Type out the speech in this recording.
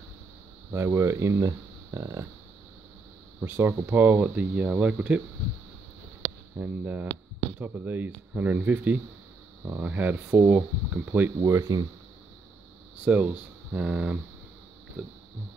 They were in the recycle pile at the local tip, and on top of these 150 I had 4 complete working cells that